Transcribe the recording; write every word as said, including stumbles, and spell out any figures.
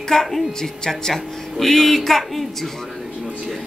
感じ、ちゃちゃ、いい感じ。変わらぬ気持ちで。